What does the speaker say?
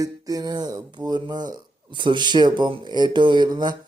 പൂർണ്ണ സുരക്ഷയൊപ്പം ഏറ്റവും ഉയർന്ന.